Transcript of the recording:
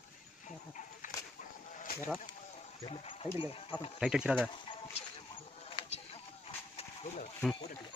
Light அடிச்சிடாத. ம்.